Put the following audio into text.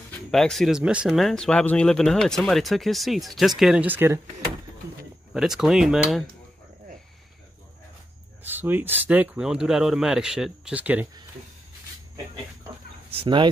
Back seat is missing, man. That's what happens when you live in the hood. Somebody took his seats. Just kidding, just kidding. But it's clean, man. Sweet stick. We don't do that automatic shit. Just kidding. It's nice.